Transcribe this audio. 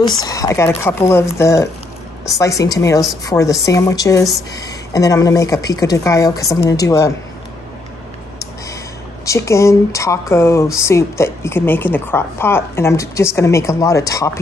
I got a couple of the slicing tomatoes for the sandwiches, and then I'm going to make a pico de gallo because I'm going to do a chicken taco soup that you can make in the crock pot, and I'm just going to make a lot of toppings.